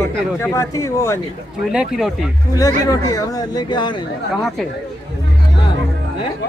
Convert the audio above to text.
रोटी। चपाती वो वाली। चूल्हे की रोटी। चूल्हे की रोटी हम लेके आ रहे हैं। कहाँ पे?